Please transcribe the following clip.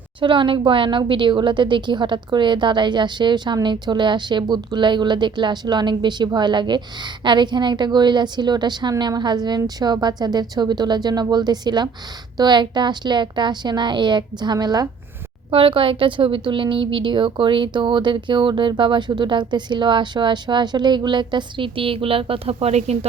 আসলে অনেক ভয়ানক ভিডিওগুলোতে দেখি হঠাৎ করে দাঁড়ায় আসে, সামনে চলে আসে ভূতগুলো, এগুলো দেখলে আসলে অনেক বেশি ভয় লাগে। আর এখানে একটা গরিলা ছিল, ওটার সামনে আমার হাজব্যান্ড সহ বাচ্চাদের ছবি তোলার জন্য বলতেছিলাম, তো একটা আসলে একটা আসে না, এই এক ঝামেলা। পরে কয়েকটা ছবি তুলে নিই, ভিডিও করি। তো ওদেরকেও ওদের বাবা শুধু ডাকতেছিল আসো আসো। আসলে এগুলো একটা স্মৃতি, এগুলার কথা পরে কিন্তু।